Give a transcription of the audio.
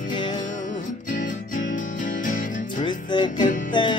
You through thick and thin.